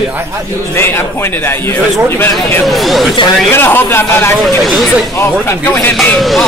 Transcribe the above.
Nate, I pointed at you. You better be careful. Which one are you gonna hope that I'm not actually gonna It was like working. Oh, crap. Don't hit me.